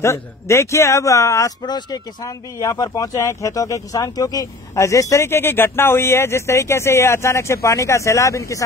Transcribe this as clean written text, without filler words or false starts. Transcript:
तो देखिए अब आस पड़ोस के किसान भी यहाँ पर पहुंचे हैं, खेतों के किसान, क्योंकि जिस तरीके की घटना हुई है, जिस तरीके से ये अचानक से पानी का सैलाब इन किसान।